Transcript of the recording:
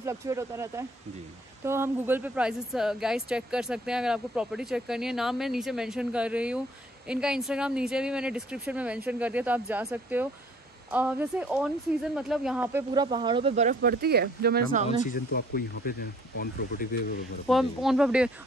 Fluctuate होता रहता है। जी। तो हम गूगल पे prices guys check कर सकते हैं अगर आपको प्रॉपर्टी चेक करनी है। नाम मैं नीचे मेंशन कर रही हूँ, इनका इंस्टाग्राम नीचे भी मैंने डिस्क्रिप्शन में मेंशन कर दिया, तो आप जा सकते हो। वैसे ऑन सीज़न मतलब यहाँ पे पूरा पहाड़ों पे बर्फ़ पड़ती है जो मेरे सामने। ऑन सीजन तो आपको यहाँ पे ऑन प्रॉपर्टी पे ऑन प्रॉपर्टी।